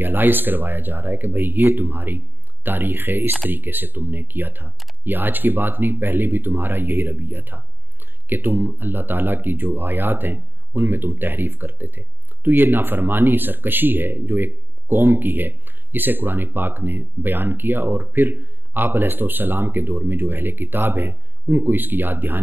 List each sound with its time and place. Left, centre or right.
0.0 s speech: right